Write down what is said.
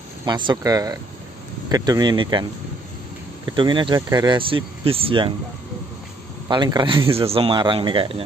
Masuk ke gedung ini kan. Gedung ini adalah garasi bis yang paling keren di Semarang nih kayaknya.